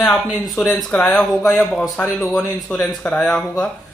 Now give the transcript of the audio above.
आपने इंश्योरेंस कराया होगा या बहुत सारे लोगों ने इंश्योरेंस कराया होगा।